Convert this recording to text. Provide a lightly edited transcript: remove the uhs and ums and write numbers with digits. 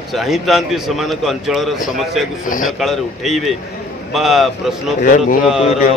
ଚାହିଁଥାନ୍ତି ସେମାନଙ୍କ ଅଞ୍ଚଳର ସମସ୍ୟାକୁ ଶୂନ୍ୟକାଳରେ ଉଠେଇବେ ବା ପ୍ରଶ୍ନୋତ୍ତର।